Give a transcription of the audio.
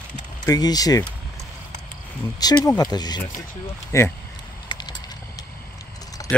120 7번 갖다 주시면 돼요. 예.